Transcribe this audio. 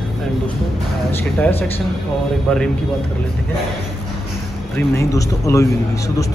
And दोस्तों इसके tyre section और एक बार रिम की बात कर लेते हैं। रिम नहीं दोस्तों, अलॉय व्हील भी। सो दोस्तों।